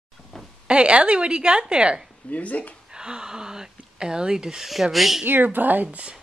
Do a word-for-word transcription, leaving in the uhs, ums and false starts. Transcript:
Hey, Ellie, what do you got there? Music? Ellie discovered earbuds.